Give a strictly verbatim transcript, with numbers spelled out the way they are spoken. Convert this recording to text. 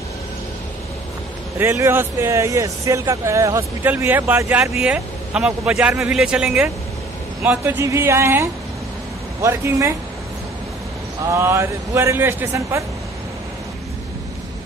Railway ये cell का hospital भी है, बाजार भी है, हम आपको बाजार में भी ले चलेंगे। महतो जी भी आए हैं वर्किंग में और बुआ रेलवे स्टेशन पर।